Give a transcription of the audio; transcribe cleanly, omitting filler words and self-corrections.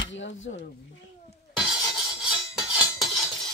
زیاد زوره بود.